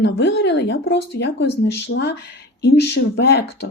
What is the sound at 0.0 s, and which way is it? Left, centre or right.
Speech, left.